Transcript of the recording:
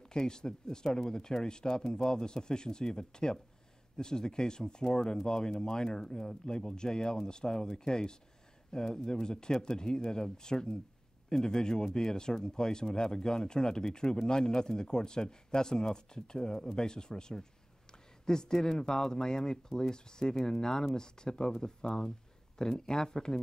Case that started with a Terry stop involved the sufficiency of a tip. This is the case from Florida involving a minor labeled JL in the style of the case. There was a tip that a certain individual would be at a certain place and would have a gun. It turned out to be true, but 9-0 the court said that's enough to a basis for a search. This did involve the Miami police receiving an anonymous tip over the phone that an African